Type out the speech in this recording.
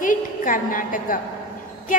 Hit Karnataka.